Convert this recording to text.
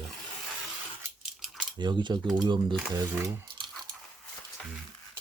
여기저기 오염도 되고.